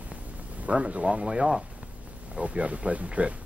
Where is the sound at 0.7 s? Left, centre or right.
Right.